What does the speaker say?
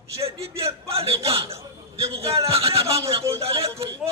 Je dis bien pas le Rwanda. Kala te bakokondane Congo.